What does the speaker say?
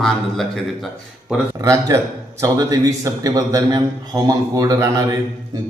हा अंदाज लक्षात घ्यायचा. परत राज्यात 14 ते 20 सप्टेंबर दरम्यान हवामान कोरडं राहणार आहे.